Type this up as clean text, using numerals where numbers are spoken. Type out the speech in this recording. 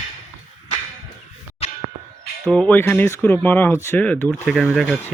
তো ওইখানে স্ক্রু মারা হচ্ছে, দূর থেকে আমি দেখাচ্ছি।